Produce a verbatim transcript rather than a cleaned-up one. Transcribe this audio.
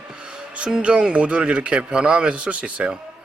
순정 모드를 이렇게 변화하면서 쓸 수 있어요.